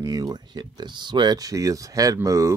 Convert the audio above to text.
You hit this switch, his head moves.